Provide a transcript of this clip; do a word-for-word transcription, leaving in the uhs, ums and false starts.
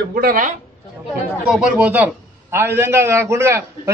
చెప్పుకుంటారా? ఒక్కొక్కరు పోతారు. ఆ విధంగా కాకుండా.